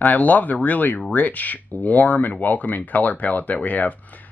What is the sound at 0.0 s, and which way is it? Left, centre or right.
Speech, left.